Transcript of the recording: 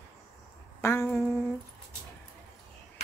빵.